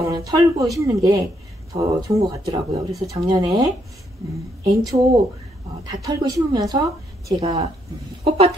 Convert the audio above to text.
경우는 털고 심는 게 더 좋은 것 같더라고요. 그래서 작년에 앵초 다 털고 심으면서 제가 꽃밭.